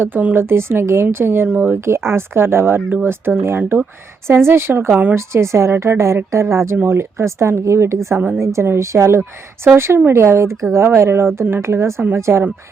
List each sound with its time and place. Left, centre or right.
0.0 s speech: right
0.3 s speech: right
1.5 s speech: right
1.7 s speech: right
4.9 s speech: right
5.1 s speech: right
6.7 s speech: right